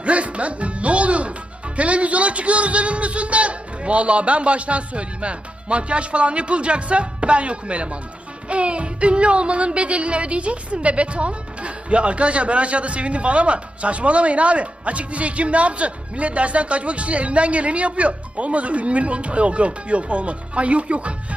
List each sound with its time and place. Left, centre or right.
0.0 s speech: right
1.7 s music: right